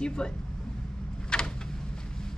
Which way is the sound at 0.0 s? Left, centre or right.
Left.